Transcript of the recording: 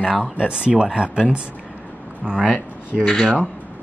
Now, let's see what happens. Alright, here we go.